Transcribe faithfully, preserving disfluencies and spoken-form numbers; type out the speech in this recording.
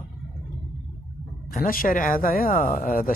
هنا الشارع هذايا هذا.